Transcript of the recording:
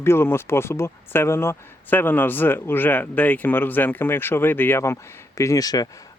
Білому способу це вино. Це вино з уже деякими родзинками. Якщо вийде, я вам пізніше.